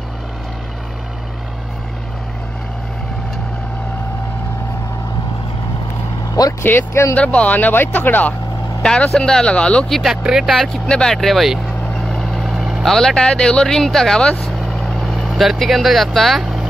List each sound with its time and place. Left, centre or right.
6.6 s speech: left
7.2 s speech: left
8.8 s speech: centre
10.0 s speech: centre
10.9 s speech: centre
12.1 s vehicle: centre
12.9 s speech: centre
14.7 s vehicle: centre